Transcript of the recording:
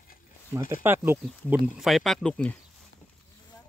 มาแต่ปากดุก บุญไฟปากดุกนี่